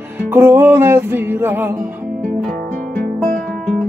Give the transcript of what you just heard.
Kronet viral.